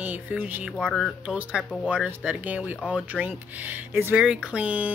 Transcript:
Fuji water, those type of waters that again we all drink. It's very clean.